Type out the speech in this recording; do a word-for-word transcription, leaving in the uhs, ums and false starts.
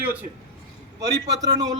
છે. પરિપત્રનો.